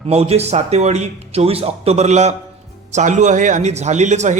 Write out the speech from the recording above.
मौजे सातेवाडी 24 ऑक्टोबरला चालू आहे आणि झालेलेच आहे.